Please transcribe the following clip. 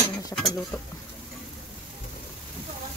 Na siya pagluto.